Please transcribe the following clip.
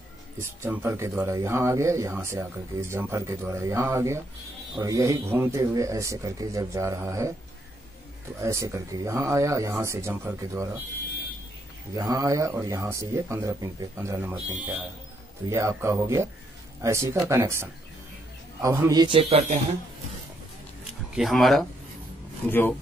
इस जम्पर के द्वारा यहाँ आ गया, यहाँ से आकर के इस जम्पर के द्वारा यहाँ आ गया, और यही घूमते हुए ऐसे करके जब जा रहा है तो ऐसे करके यहाँ आया, यहाँ से जम्पर के द्वारा यहाँ आया और यहाँ से ये 15 पिन पे, 15 नंबर पिन पे आया। तो ये आपका हो गया आईसी का कनेक्शन। अब हम ये चेक करते हैं कि हमारा जो